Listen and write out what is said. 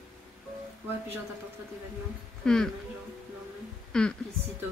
Ouais, puis genre t'apporteras tes vêtements demain, genre, le lendemain. Puis si t'as